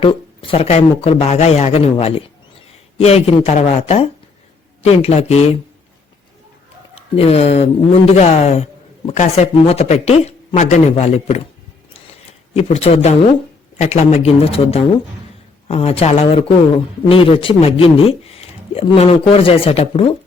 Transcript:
సొరకాయ ముక్కలు బాగా ఏగనివ్వాలి. ఏగిన తర్వాత దీంట్లోకి ముందుగా కాసేపు మూత పెట్టి మగ్గనివ్వాలి. ఇప్పుడు చూద్దాము ఎట్లా మగ్గిందో చూద్దాము. చాలా వరకు నీరు వచ్చి మగ్గింది. మనం కూర చేసేటప్పుడు.